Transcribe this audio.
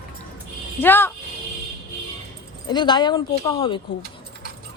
যা, এদের গায়ে এখন পোকা হবে খুব।